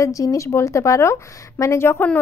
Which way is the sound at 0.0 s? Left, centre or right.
Left.